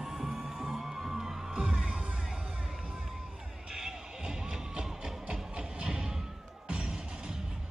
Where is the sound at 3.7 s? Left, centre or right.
Centre.